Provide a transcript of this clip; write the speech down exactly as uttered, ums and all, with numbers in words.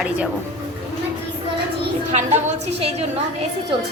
বাড়ি যাব। ঠান্ডা বলছি সেই জন্য এসি চলছে।